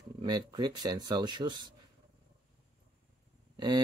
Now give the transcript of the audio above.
Metrics and Celsius.